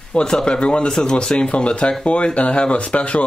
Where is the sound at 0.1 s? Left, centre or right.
Centre.